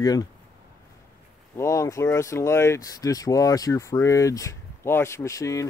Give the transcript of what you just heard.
Long fluorescent lights, dishwasher, fridge, wash machine.